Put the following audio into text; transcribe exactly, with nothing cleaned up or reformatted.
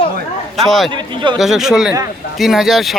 ছয়। দর্শক শুনলেন, তিন হাজার।